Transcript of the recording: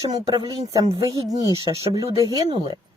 Управлінцям вигідніше, щоб люди гинули.